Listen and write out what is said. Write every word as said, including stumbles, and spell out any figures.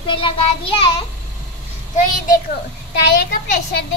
पे लगा दिया है। तो ये देखो टायर का प्रेशर।